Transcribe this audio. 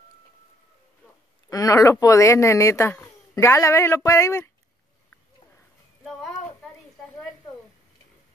No lo podés, nenita. Ya, a ver si lo puede ver. Lo vas a botar y está suelto.